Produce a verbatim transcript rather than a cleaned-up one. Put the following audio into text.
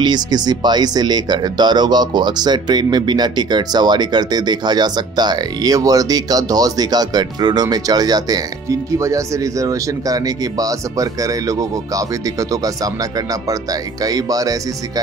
Police के सिपाही से लेकर दारोगा को अक्सर ट्रेन में बिना टिकट सवारी करते देखा जा सकता है। ये वर्दी का धौंस दिखाकर ट्रेनों में चढ़ जाते हैं, जिनकी वजह से रिजर्वेशन कराने के बाद सफर कर रहे लोगों को काफी दिक्कतों का सामना करना पड़ता है। कई बार ऐसी शिकायत।